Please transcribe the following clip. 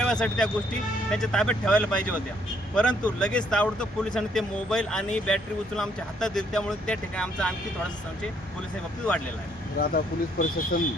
पुराव्यासाठी त्या गोष्टी त्यांच्या ताब्यात ठेवायला पाहिजे होत्या, परंतु लगेच ताबडतोब पोलिसांनी ते मोबाईल आणि बॅटरी उचलून आमच्या हातात दिली. त्यामुळे त्या ठिकाणी आमचा आणखी थोडासा संशय पोलिसांच्या बाबतीत वाढलेला आहे. तर आता पोलीस प्रशासन.